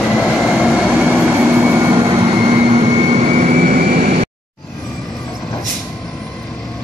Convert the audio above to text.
(no speech)